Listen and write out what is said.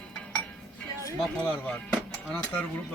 Mapalar var. Anahtar grupları.